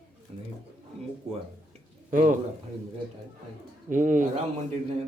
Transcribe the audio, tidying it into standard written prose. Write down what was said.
અને એ મૂકવા. ઓલા ફળીમાં રહેતા. રામ મંદિરને.